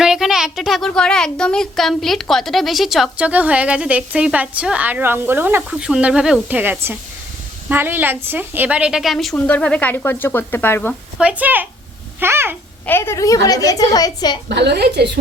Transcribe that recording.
এখানে একটা ঠাকুর করা একদমই কমপ্লিট। কতটা বেশি চকচকে হয়ে গেছে দেখতেই পাচ্ছ, আর রঙগুলোও না খুব সুন্দরভাবে উঠে গেছে, ভালোই লাগছে। এবার এটাকে আমি সুন্দরভাবে কারুকার্য করতে পারবো। হয়েছে? হ্যাঁ, এই তো রুহি বলে দিয়েছে হয়েছে। ভালো হয়েছে।